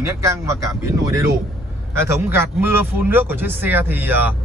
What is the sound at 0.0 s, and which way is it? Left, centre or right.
Speech, centre.